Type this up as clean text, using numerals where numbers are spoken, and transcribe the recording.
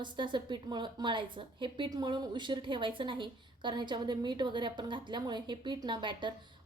मस्त असं पीठ मळायचं. हे पीठ मळून उशीर ठेवायचं नाही, कारण ह्याच्यामध्ये मीठ वगैरे आपण घातल्यामुळे हे पीठ ना बॅटर.